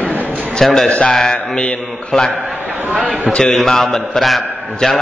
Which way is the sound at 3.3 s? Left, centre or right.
Centre.